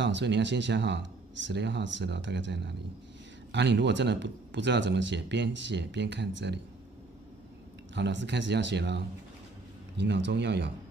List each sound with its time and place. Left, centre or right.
0.0 s speech: right
7.9 s speech: right